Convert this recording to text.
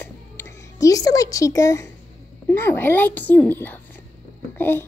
Do you still like Chica? No, I like you, me love. Okay.